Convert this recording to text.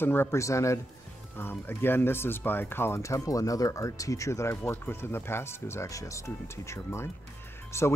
Represented. Again, this is by Colin Temple, another art teacher that I've worked with in the past. He was actually a student teacher of mine. So